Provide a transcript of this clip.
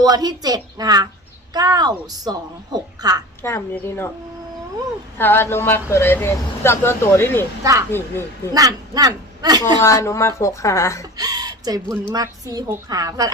ตัวที่ 7 นะคะ 926 ค่ะ งามอยู่ดีเนาะ ถ้าว่าหนูมักตัวใดเนี่ยจับตัวตัวได้นี่ จ้ะ นี่นี่นี่ นั่นนั่น เพราะว่าหนูมัก65 ใจบุญมัก465